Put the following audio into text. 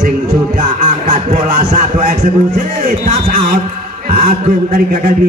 Sing sudah angkat bola satu eksekusi touch out. Agung tadi gagal di.